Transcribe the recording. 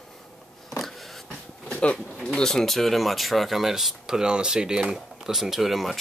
Listen to it in my truck. I may just put it on a CD and listen to it in my